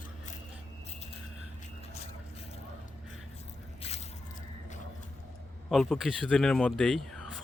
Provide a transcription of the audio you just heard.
অল্প কিছুদিনের মধ্যেই।